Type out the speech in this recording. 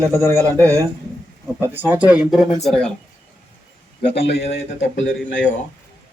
ఎట్లా జరగాలంటే ప్రతి సంవత్సరం ఇంప్రూవ్మెంట్ జరగాలి. గతంలో ఏదైతే తప్పులు జరిగినాయో.